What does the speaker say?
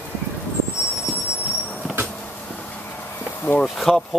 More cup